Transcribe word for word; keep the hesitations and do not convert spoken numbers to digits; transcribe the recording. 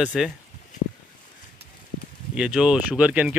से ये जो शुगर केन के।